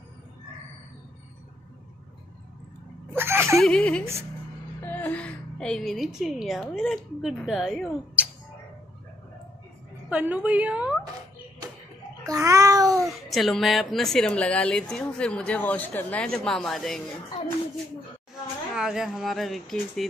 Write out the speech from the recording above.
आई मेरी चिड़िया, मेरा गुड्डा यो पन्नू भैया कहाँ हो? चलो मैं अपना सीरम लगा लेती हूँ, फिर मुझे वॉश करना है जब मामा आ जाएंगे। आ गया हमारा विक्की।